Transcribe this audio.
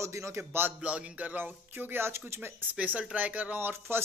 बहुत दिनों के बाद ब्लॉगिंग कर रहा हूँ क्योंकि आज कुछ मैं स्पेशल ट्राई कर रहा हूँ और फर्स्ट।